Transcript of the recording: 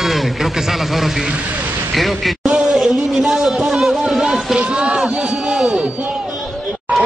Creo que Salas ahora sí. Creo que... Eliminado Pablo Vargas, 319.